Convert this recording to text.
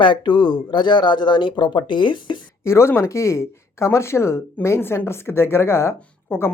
Back to Raza Rajadhani properties. ఈరోజు మనకి commercial main సెంటర్స్కి దగ్గరగా ఒక